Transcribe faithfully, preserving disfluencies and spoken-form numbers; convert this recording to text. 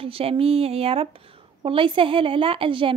الجميع يا رب، والله يسهل على الجميع.